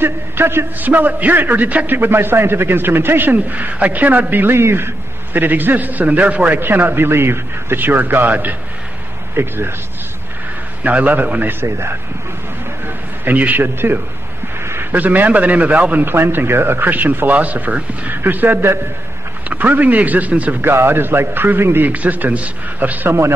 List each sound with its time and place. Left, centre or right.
0.0 s a man's voice: right
0.7 s a man's voice: right
6.6 s a man's voice: right
9.3 s a man's voice: right
10.8 s a man's voice: right
12.8 s a man's voice: right
14.6 s a sound: right
14.9 s a man's voice: right
16.1 s a man's voice: right
19.5 s a man's voice: right
20.6 s a man's voice: right
21.9 s a man's voice: right